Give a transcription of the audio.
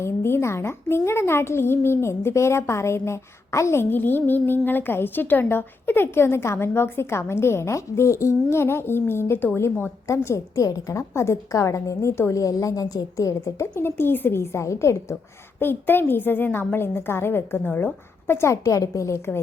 എന്തിനാണ് നിങ്ങളുടെ നാട്ടിൽ ഈ മീൻ എന്ത് പേരാ പറയുന്നത്? അല്ലെങ്കിൽ ഈ മീൻ നിങ്ങൾ കഴിച്ചിട്ടുണ്ടോ? ഇതൊക്കെ ഒന്ന് കമൻറ്റ് ബോക്സിൽ കമൻറ്റ് ചെയ്യണേ. ദേ ഇങ്ങനെ ഈ മീനിന്റെ തൊലി മൊത്തം ചെത്തിയെടുക്കണം. പതുക്കെ അവിടെ നിന്ന് ഈ തൊലിയെല്ലാം ഞാൻ ചെത്തിയെടുത്തിട്ട് പിന്നെ പീസ് പീസായിട്ട് എടുത്തു. അപ്പോൾ ഇത്രയും പീസസേ നമ്മൾ ഇന്ന് കറി വെക്കുന്നുള്ളൂ. അപ്പോൾ ചട്ടി അടുപ്പിലേക്ക്.